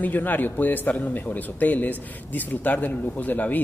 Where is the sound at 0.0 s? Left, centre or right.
Left.